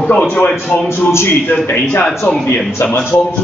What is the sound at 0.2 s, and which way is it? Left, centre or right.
Speech, left.